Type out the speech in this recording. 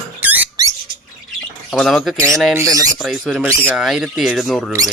അപ്പോൾ നമുക്ക് K9-ന്റെ ഇന്നത്തെ പ്രൈസ് വരുമ്പോഴത്തേക്ക് 1700 രൂപ.